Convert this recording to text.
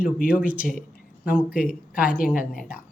ഉപയോഗിച്ച് നമുക്ക് കാര്യങ്ങൾ നേടാം.